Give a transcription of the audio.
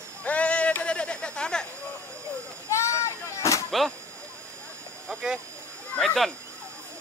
Eh, Dek, Dek, Dek, Dek, tahan, Dek. Bah. Oke. Medan.